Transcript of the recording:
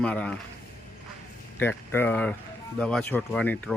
મારા ટ્રેક્ટર, દવા છોટવાની.